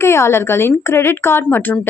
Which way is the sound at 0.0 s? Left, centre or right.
Left.